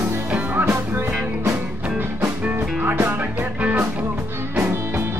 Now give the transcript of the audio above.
On the train, I gotta get to my home.